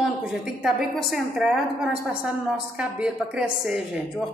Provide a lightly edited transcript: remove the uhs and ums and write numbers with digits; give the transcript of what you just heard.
Gente, tem que estar bem concentrado para nós passar no nosso cabelo, para crescer, gente. O